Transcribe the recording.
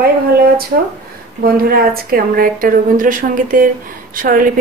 সবাই ভালো আছো। বন্ধুরা, আজকে আমরা একটা রবীন্দ্রসঙ্গীতের স্বরলিপি।